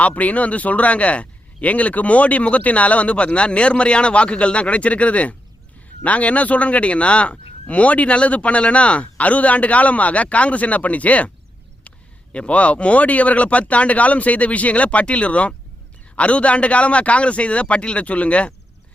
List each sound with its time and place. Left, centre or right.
0.0 s speech: left